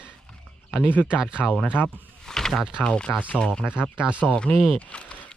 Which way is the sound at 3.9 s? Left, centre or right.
Right.